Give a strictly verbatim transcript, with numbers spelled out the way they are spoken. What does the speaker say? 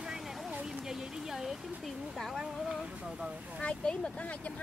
Hai này ủng hộ giùm giờ gì đi về kiếm tiền mua gạo ăn nữa. Hai ký mà có hai trăm.